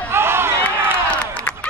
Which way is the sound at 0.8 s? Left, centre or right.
Right.